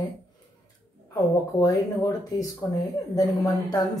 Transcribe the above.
ఒక వైర్ని కూడా తీసుకొని దానికి మనం టర్న్.